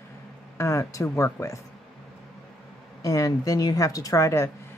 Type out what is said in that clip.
to work with. And then you have to try to